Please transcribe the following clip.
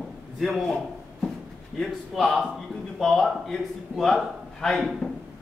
যেমন x plus e to the power x equal 5।